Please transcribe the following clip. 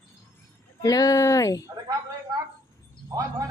เลย เอาเลยครับเลยครับถอยถอย